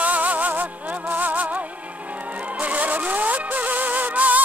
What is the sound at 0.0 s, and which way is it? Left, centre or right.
Music, right.